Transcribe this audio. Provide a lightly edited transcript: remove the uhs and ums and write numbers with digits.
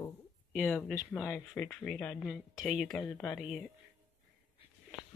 Yeah, this is my refrigerator. I didn't tell you guys about it yet.